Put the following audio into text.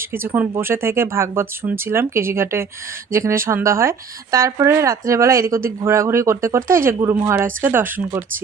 কিছুক্ষণ বসে থেকে ভাগবত শুনছিলাম কেশিঘাটে, যেখানে সন্ধ্যা হয়। তারপরে রাত্রেবেলা এদিক ওদিক ঘোরাঘুরি করতে করতে এই যে গুরু মহারাজকে দর্শন করছি।